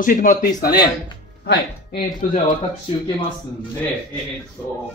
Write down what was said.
教えてもらっていいですかね。はい。じゃあ私受けますんで、